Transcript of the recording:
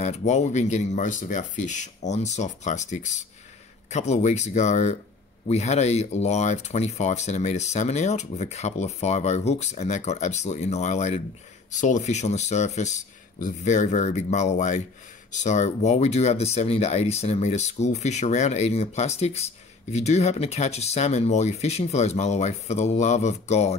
While we've been getting most of our fish on soft plastics, a couple of weeks ago, we had a live 25 centimeter salmon out with a couple of 5.0 hooks, and that got absolutely annihilated. Saw the fish on the surface. It was a very, very big mulloway. So while we do have the 70 to 80 centimeter school fish around eating the plastics, if you do happen to catch a salmon while you're fishing for those mulloway, for the love of God,